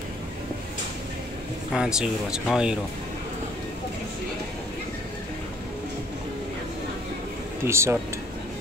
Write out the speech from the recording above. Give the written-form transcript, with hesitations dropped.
5 euro, 6 euro. T-shirt.